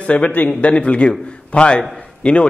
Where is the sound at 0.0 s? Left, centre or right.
Left.